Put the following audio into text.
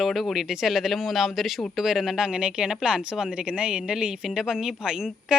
കൂടിയിട്ട് ചിലതിൽ മൂന്നാമതൊരു ഷൂട്ട് വരുന്നുണ്ട്. അങ്ങനെയൊക്കെയാണ് പ്ലാന്റ്സ് വന്നിരിക്കുന്നത്. ഇതിന്റെ ലീഫിന്റെ ഭംഗി ഭയങ്കര.